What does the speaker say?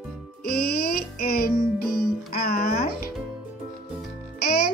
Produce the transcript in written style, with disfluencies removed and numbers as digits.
A-N-D and.